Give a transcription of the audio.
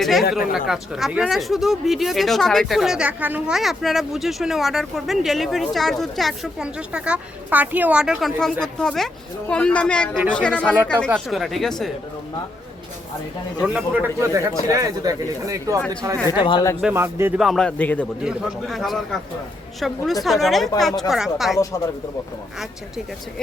এটা কিন্তু ওড়না কাজ করা, ঠিক আছে? আপনারা শুধু ভিডিওতে সবই এটা হচ্ছে আরেকটা খুলে কালার। দেখানো হয়, আপনারা বুঝে শুনে অর্ডার করবেন। ডেলিভারি চার্জ হচ্ছে 150 টাকা, পাঠিয়ে অর্ডার কনফার্ম করতে হবে। কম দামে একদম এটা কিন্তু সেরা মানের কালেকশন। সালোয়ারটাও কাজ করা, ঠিক আছে? রন্না পুরোটা খুলে দেখাচ্ছি না, এই যে দেখেন এখানে একটু অর্ধেক সালাই। যেটা ভালো লাগবে মার্ক দিয়ে দিবে, আমরা দেখে দেবো, দিয়ে দেবো। সবগুলো সালোয়ারে কাজ করা পায়। কালো সাদার ভিতর বর্তমান। আচ্ছা, ঠিক আছে।